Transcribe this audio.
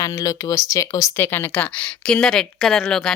ఛానల్లోకి వస్తే కనుక కింద రెడ్ కలర్లో కానీ.